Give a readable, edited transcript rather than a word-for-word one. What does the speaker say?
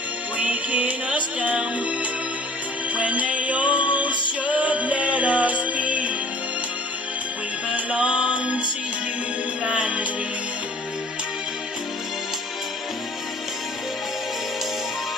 Breaking us down when they all should let us be. We belong to you and me.